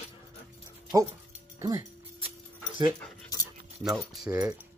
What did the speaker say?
Hope, come here. Sit. No, sit.